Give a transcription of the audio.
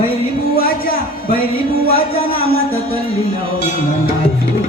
भैरी बुवाच्या नामात तल्लीन होऊन नाचू.